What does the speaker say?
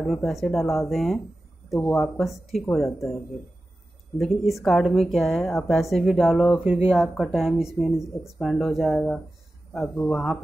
में पैसे डलाते हैं तो वो आपका ठीक हो जाता है फिर। लेकिन इस कार्ड में क्या है, आप पैसे भी डालो फिर भी आपका टाइम इसमें एक्सपेंड हो जाएगा। अब वहाँ।